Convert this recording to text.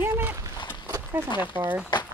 Damn it. That's not that far.